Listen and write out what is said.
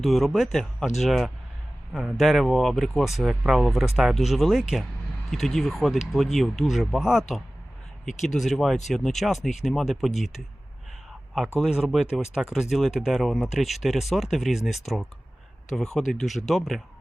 Робити, адже дерево абрикоси, як правило, виростає дуже велике, і тоді виходить плодів дуже багато, які дозрівають всі одночасно, їх нема де подіти. А коли зробити ось так, розділити дерево на 3-4 сорти в різний строк, то виходить дуже добре.